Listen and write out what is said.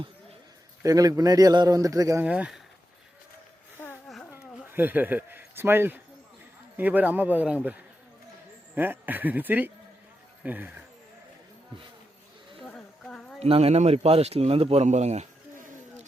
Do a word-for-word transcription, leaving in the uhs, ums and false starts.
எங்களுக்கு பின்னாடி எல்லாரும் வந்துட்டு இருக்காங்க. ஸ்மைல். இங்கே பாரு, அம்மா பார்க்குறாங்க பாரு. ஆ, சரி, நாங்கள் என்ன மாதிரி ஃபாரஸ்ட்டில் நடந்து போகிறோம் பாருங்க.